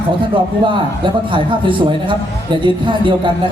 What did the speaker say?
ของท่านรองผู้ว่าแล้วก็ถ่ายภาพสวยๆนะครับอย่ายืนข้างเดียวกันนะครับ